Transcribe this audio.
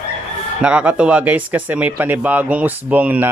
Nakakatuwa guys kasi may panibagong usbong na.